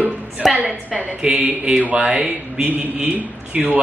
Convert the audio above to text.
Spell it, spell it. Kaybeequi.